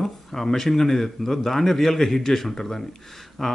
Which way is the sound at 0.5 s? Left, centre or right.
Centre.